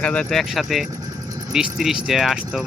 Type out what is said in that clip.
দেখা যেত একসাথে 20-30টা আসতো।